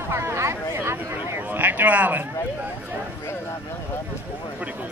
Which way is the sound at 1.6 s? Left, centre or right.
Right.